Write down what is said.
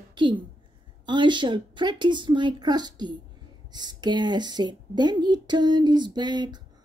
King. I shall practice my crusty. Scarce said. Then he turned his back.